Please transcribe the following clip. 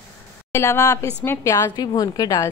इसके अलावा आप इसमें प्याज भी भून के डाल।